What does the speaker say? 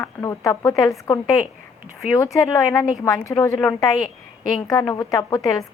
నువ్వు తప్పు తెలుసుకుంటే ఫ్యూచర్లో అయినా నీకు మంచి రోజులు ఉంటాయి. ఇంకా నువ్వు తప్పు తెలుసు.